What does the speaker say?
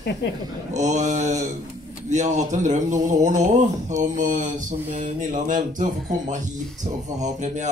Og vi har hatt en drøm noen år nå om, som Nilla nevnte, å få komme hit og få ha premiere.